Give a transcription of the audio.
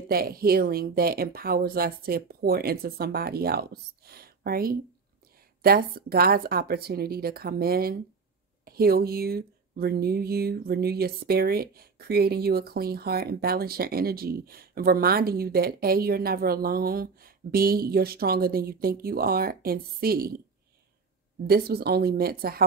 That healing that empowers us to pour into somebody else, right? That's God's opportunity to come in, heal you, renew you, renew your spirit, creating you a clean heart and balance your energy, and reminding you that A, you're never alone, B, you're stronger than you think you are, and C, this was only meant to help.